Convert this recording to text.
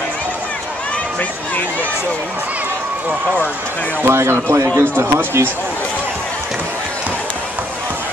Make the game look so easy or hard, depending on Flag on a play against the Huskies.